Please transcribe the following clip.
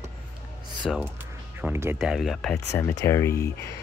So if you want to get that, we got Pet Sematary.